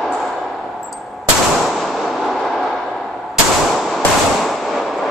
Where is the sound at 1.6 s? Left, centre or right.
Centre.